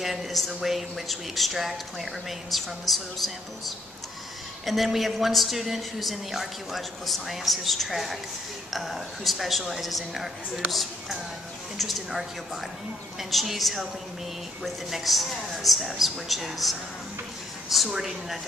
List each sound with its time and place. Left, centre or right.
0.0 s speech: centre